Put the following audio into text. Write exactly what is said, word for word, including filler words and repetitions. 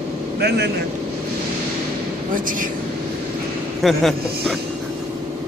Ne, ne, ne. Počkej.